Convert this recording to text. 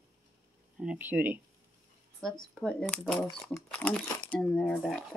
And a cutie. Let's put Isabella's lunch in their backpack.